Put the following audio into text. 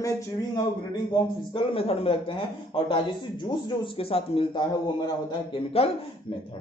में च्यूइंग और ग्रीडिंग को हम फिजिकल मेथड में रखते हैं, और डाइजेस्टिव जूस जो उसके साथ मिलता है वो हमारा होता है केमिकल मेथड।